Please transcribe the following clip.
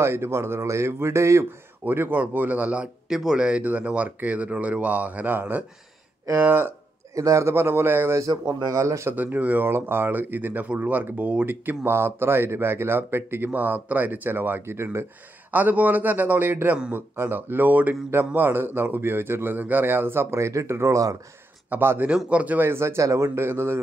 ആയിട്ട് പണിതിട്ടുള്ള, എവിടെയും ഒരു കുഴപ്പമില്ല, നല്ല അടിപൊളിയായിട്ട് തന്നെ വർക്ക് ചെയ്തിട്ടുള്ളൊരു വാഹനമാണ്. നേരത്തെ പറഞ്ഞ പോലെ ഏകദേശം 1.25 ലക്ഷത്തിന് രൂപയോളം ആൾ ഇതിന്റെ ഫുൾ വർക്ക് ബോഡിക്ക് മാത്രമായിട്ട്, ബാക്കിലെ ആ പെട്ടിക്ക് മാത്രമായിട്ട് ചിലവാക്കിയിട്ടുണ്ട്. അതുപോലെ തന്നെ നമ്മൾ ഈ ഡ്രമ്മ് കണ്ടോ, ലോഡിങ് ഡ്രമ്മാണ് നമ്മൾ ഉപയോഗിച്ചിട്ടുള്ളത്. നിങ്ങൾക്കറിയാം, അത് സെപ്പറേറ്റ് ഇട്ടിട്ടുള്ളതാണ്. അപ്പോൾ അതിനും കുറച്ച് പൈസ ചിലവുണ്ട് എന്ന്.